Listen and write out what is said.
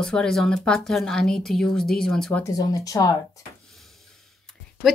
What is on the pattern, I need to use these ones, what is on the chart. But